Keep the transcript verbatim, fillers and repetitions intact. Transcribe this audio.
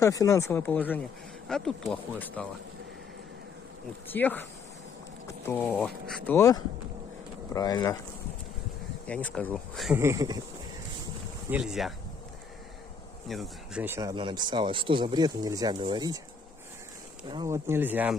Финансовое положение, а тут плохое стало. У тех, кто что? Правильно. Я не скажу. Нельзя. Мне тут женщина одна написала, что за бред, нельзя говорить. А вот нельзя.